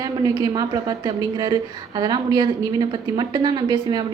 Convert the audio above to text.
பண்ணி வைக்கிறேன் மாப்பிள்ளை பார்த்து அப்படிங்கிறாரு. அதெல்லாம் முடியாது, நிவினை பற்றி மட்டும்தான் நான் பேசுவேன்.